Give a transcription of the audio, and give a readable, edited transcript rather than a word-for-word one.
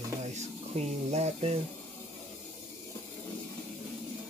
Nice clean lapping.